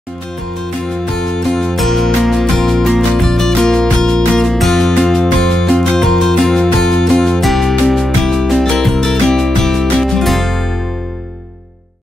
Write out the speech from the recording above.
(no speech)